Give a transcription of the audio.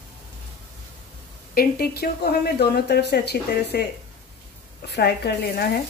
इन टिक्कियों को हमें दोनों तरफ से अच्छी तरह से फ्राई कर लेना है।